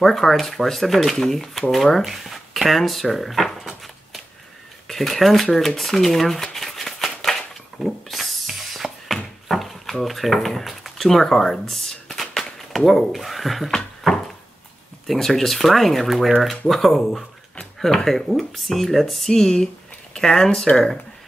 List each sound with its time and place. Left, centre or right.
0.0 s speech: centre
2.2 s drawer open or close: centre
4.8 s speech: centre
7.8 s a sound: centre
10.0 s speech: centre
14.0 s a sound: centre
15.1 s speech: centre